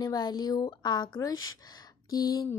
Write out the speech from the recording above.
वाली हूँ आक्रोश की।